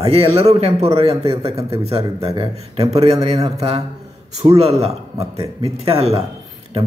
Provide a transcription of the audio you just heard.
ಹಾಗೆ ಎಲ್ಲರೂ ಟೆಂಪರರಿ ಅಂತ ಇರ್ತಕ್ಕಂಥ ವಿಚಾರ ಇದ್ದಾಗ ಟೆಂಪರರಿ ಅಂದರೆ ಏನರ್ಥ? ಸುಳ್ಳಲ್ಲ, ಮತ್ತು ಮಿಥ್ಯಾ ಅಲ್ಲ.